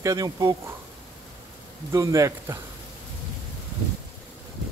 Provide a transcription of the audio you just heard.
Querem um pouco do néctar.